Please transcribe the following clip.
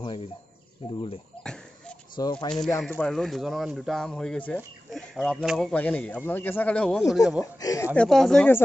সোমাই গৈছে এইটো বোলে। চ' ফাইনেলি আমটো পাৰিলোঁ, দুজনৰ কাৰণে দুটা আম হৈ গৈছে। আৰু আপোনালোকক লাগে নেকি? আপোনালোকে কেঁচা খালে হ'ব, চলি যাব। এটা আছে কেঁচা।